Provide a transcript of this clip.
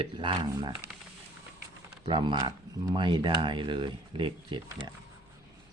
7ล่างนะ ประมาทไม่ได้เลยเลข7เนี่ย